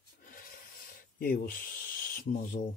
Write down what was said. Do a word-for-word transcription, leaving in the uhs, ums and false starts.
Я его смазал.